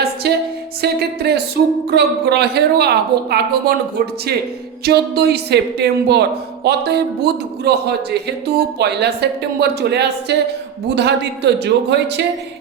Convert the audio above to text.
আসছে, সেক্ষেত্রে শুক্র গ্রহেরও আগমন ঘটছে 14ই সেপ্টেম্বর। অতএব বুধ গ্রহ যেহেতু 1 সেপ্টেম্বর চলে আসছে, বুধাদিত্য যোগ হয়েছে।